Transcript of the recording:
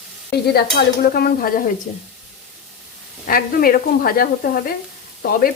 এই যে দেখো আলুগুলো কেমন ভাজা হয়েছে, একদম এরকম ভাজা হতে হবে, তবে।